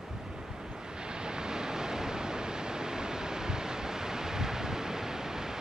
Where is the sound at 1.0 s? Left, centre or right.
Right.